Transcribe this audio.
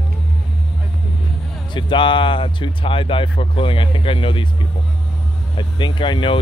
To tie dye for clothing. I think I know these people. I think I know